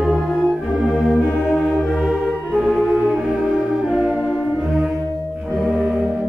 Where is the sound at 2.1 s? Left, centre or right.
Centre.